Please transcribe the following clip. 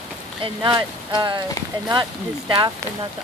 And not his staff and not the